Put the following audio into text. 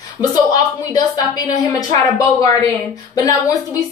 But so often we dust our feet on him and try to bogart in. But not once do we